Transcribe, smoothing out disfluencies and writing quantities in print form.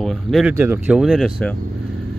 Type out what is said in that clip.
내릴 때도 겨우 내렸어요.